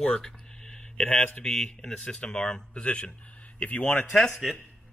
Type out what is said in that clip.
Work, it has to be in the system arm position. If you want to test it,